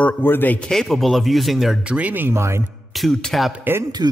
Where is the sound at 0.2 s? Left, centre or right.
Left.